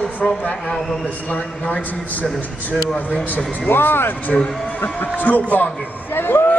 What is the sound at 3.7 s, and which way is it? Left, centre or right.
Speech, left.